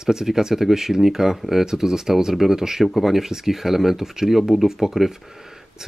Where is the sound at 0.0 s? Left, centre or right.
Centre.